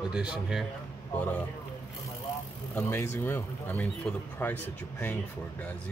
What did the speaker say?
Edition here. But amazing reel. I mean, for the price that you're paying for it, guys,